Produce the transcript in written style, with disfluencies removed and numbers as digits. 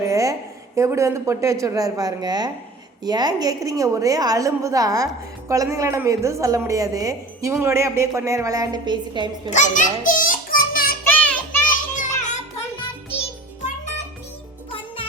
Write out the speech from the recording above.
எப்படி வந்து பொட்டு வச்சு விட்றாரு பாருங்க. ஏன் கேட்குறீங்க, ஒரே அலும்பு தான். குழந்தைங்கள நம்ம எதுவும் சொல்ல முடியாது. இவங்களோடய அப்படியே கொஞ்ச நேரம் விளையாண்டு பேசி டைம் ஸ்பெண்ட் பண்ணேன்.